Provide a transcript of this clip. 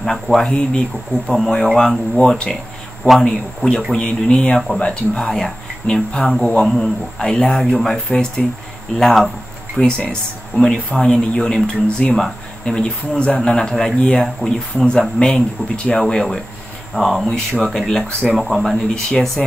Na kuahidi kukupa moyo wangu wote, kwani ukuja kwenye dunia kwa bahati mbaya ni mpango wa Mungu. I love you my first love princess, umenifanya nijione mtu mzima. Nimejifunza na natarajia kujifunza mengi kupitia wewe. Mwisho akaendelea kusema kwamba nilishia.